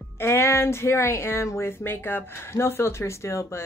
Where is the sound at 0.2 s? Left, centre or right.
Left.